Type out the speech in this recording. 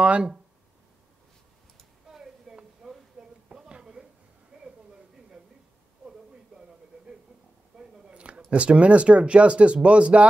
Mr. Minister of Justice Bozdag,